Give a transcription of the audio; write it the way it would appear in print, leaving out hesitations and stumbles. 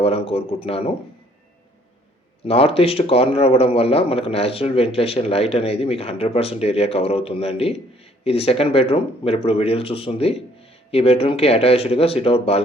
అవ్వాలని కోరుకుంటున్నాను. North east corner అవ్వడం వల్ల మనకు natural ventilation, light అనేది మీకు 100% ఏరియా కవర్ అవుతుందండి. ఇది సెకండ్ బెడ్రూమ్, మీరు ఇప్పుడు వీడియోలు చూస్తుంది. ఈ బెడ్రూమ్కి అటాచ్డ్గా సిట్అవుట్.